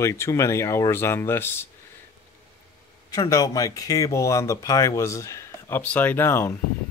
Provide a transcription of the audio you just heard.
Too many hours on this. Turned out my cable on the Pi was upside down.